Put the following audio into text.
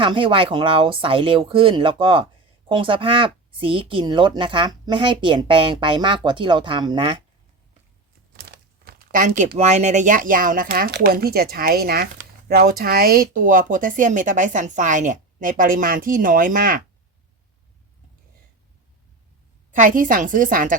ทำให้ไวน์ของเราใสเร็วขึ้น แล้วก็คงสภาพสีกลิ่นรสนะคะ ไม่ให้เปลี่ยนแปลงไปมากกว่าที่เราทำนะ การเก็บไวน์ในระยะยาวนะคะ ควรที่จะใช้นะ เราใช้ตัวโพแทสเซียมเมตาไบซัลไฟต์เนี่ยในปริมาณที่น้อยมาก ใครที่สั่งซื้อสารจาก